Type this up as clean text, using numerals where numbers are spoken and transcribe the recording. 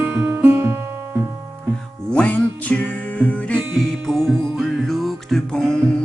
Went to the depot, looked upon.